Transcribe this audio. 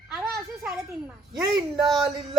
আরো আছে 3.5 মাস। এই না।